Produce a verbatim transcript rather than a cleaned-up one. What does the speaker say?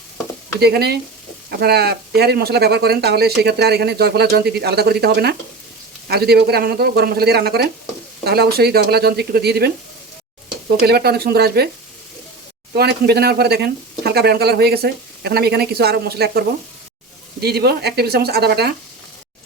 যদি এখানে আপনারা তেহারির মশলা ব্যবহার করেন, তাহলে সেক্ষেত্রে আর এখানে জয়ফল আর জয়ন্তী আলাদা করে দিতে হবে না। আর যদি এভাবে করে আমার মতো গরম মশলা দিয়ে রান্না করেন, তাহলে অবশ্যই জয়ফল আর জয়ন্তী একটু করে দিয়ে দিবেন, তো ফ্লেভারটা অনেক সুন্দর আসবে। তো অনেকক্ষণ ভেজে নেওয়ার পরে দেখেন হালকা ব্রাউন কালার হয়ে গেছে। এখন আমি এখানে কিছু আরও মশলা অ্যাড করবো। দিয়ে দিব এক টেবিল চামচ আদা বাটা।